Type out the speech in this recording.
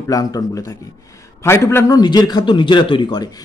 Plankton বলে থাকি। Phytoplankton নিজের খাদ্য নিজেরা তৈরি করে।